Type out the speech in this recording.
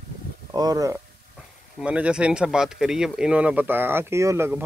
और मैंने जैसे इनसे बात करी, इन्होंने बताया कि यो लगभग।